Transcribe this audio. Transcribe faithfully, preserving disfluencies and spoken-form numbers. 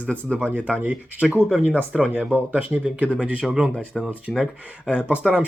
Zdecydowanie taniej. Szczegóły pewnie na stronie, bo też nie wiem, kiedy będziecie oglądać ten odcinek. E, Postaram